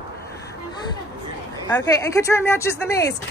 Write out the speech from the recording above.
Okay, and Katura matches the maze.